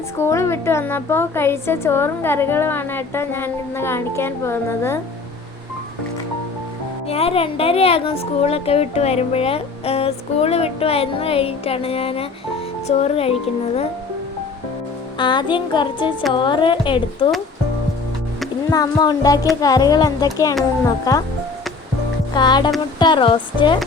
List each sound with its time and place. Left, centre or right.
0.2 s a woman's voice: centre
7.1 s a woman's voice: centre
15.2 s a woman's voice: centre
18.7 s a woman's voice: centre
22.4 s a woman's voice: centre